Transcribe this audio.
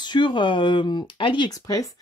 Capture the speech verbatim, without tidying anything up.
Sur euh, AliExpress.